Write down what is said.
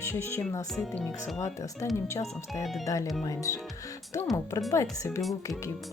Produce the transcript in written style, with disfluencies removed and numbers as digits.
Що з чим носити, міксувати, останнім часом стає дедалі менше. Тому придбайте собі лук, який